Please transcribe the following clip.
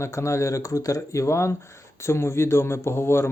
На каналі Рекрутер Іван. В цьому відео ми поговоримо.